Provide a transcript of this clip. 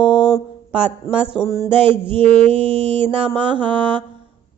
പത്മസുന്ദര്യൈ നമഃ.